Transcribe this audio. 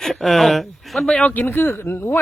เอ้า มันไปเอากินคืองัว